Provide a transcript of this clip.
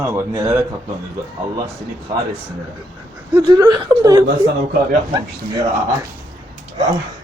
Bak nelere katlanıyoruz bak. Allah seni kahretsin ya. Dur. Oğlum ben sana bu kadar yapmamıştım ya. Ah.